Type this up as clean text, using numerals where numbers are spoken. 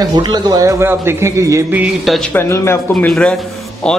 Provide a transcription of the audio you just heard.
Hood लगवाया हुआ है, आप देखें कि ये भी टच पैनल में आपको मिल रहा है। और